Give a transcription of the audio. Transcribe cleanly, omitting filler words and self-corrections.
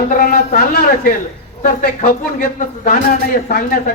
यंत्रणा चालणार असेल तर ते खपून घेतलं जाणार नाही हे सांगण्यासाठी.